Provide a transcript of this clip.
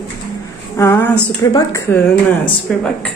Ah, super bacana, super bacana.